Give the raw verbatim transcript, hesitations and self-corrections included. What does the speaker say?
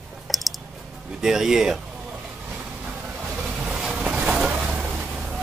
Le derrière.